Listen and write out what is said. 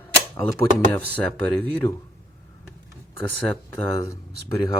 Але потім я все перевірю. Касета зберігала.